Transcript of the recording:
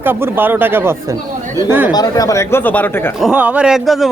কাপড় 12 টাকা পাচ্ছেন। 12 টাকা, আবার এক গজ 12 টাকা। ও, আবার এক গজ।